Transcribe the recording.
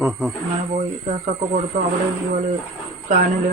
അങ്ങനെ പോയി കേസൊക്കെ കൊടുത്തു. അവിടെ ഇതുപോലെ ചാനൽ.